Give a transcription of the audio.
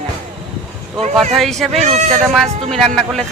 না। তোর কথা হিসেবে রূপচাঁদা মাছ তুমি রান্না করলে।